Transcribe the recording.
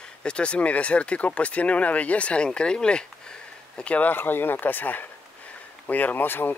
Esto es semidesértico, pues tiene una belleza increíble. Aquí abajo hay una casa muy hermosa, un